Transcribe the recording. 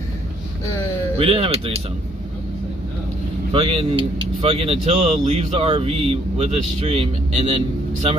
We didn't have a threesome. Fucking Attila leaves the RV with a stream and then somehow.